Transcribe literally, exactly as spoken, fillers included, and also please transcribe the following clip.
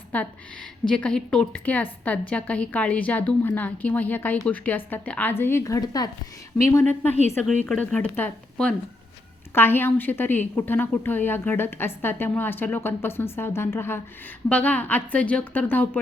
असतात, जे काही टोटके असतात, ज्या काही काळी जादू म्हणा किंवा ह्या काही गोष्टी असतात, त्या आजही घडतात. मी म्हणत नाही सगळीकडं घडतात, पण काही अंशी तरी कुठं ना कुठं या घडत असतात. त्यामुळं अशा लोकांपासून सावधान राहा. बघा, आजचं जग तर धावपळ.